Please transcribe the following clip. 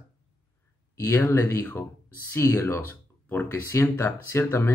Y él le dijo: Síguelos, porque ciertamente